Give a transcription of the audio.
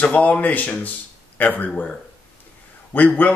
Of all nations everywhere. We will.